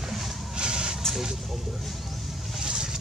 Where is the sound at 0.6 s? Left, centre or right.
Right.